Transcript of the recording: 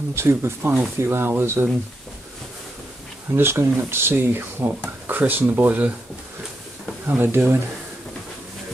To the final few hours, and I'm just going up to see what Chris and the boys are, how they're doing.